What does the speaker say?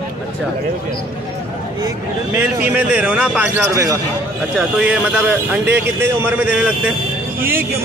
अच्छा, male female दे रहे हो ना 5,000 रुपये का? अच्छा, तो ये मतलब अंडे कितने उम्र में देने लगते हैं? ये?